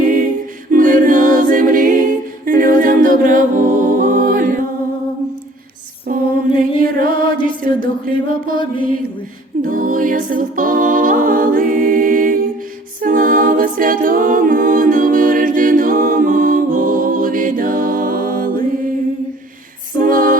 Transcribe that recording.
Мир на землі, людям добра воля. Сповнені радістю до хліба побігли, до ясел впали. Слава святому новорожденому Богу віддали. Слава.